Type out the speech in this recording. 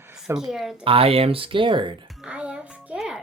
Scared. I am scared. I am scared.